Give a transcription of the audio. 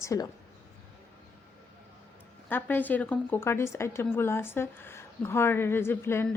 ছিল। তারপরে যেরকম কোকারিস আইটেমগুলো আছে, ঘরের যে ব্লেন্ডার।